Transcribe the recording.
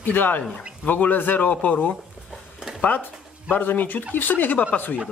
Idealnie. W ogóle zero oporu. Pad bardzo mięciutki, w sumie chyba pasuje do